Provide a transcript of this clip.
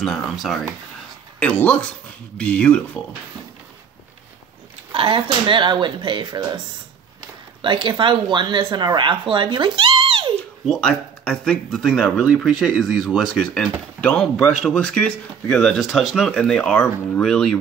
Not, I'm sorry. It looks beautiful. I have to admit, I wouldn't pay for this. Like, if I won this in a raffle, I'd be like, yay! Well, I think the thing that I really appreciate is these whiskers. And don't brush the whiskers because I just touched them and they are really,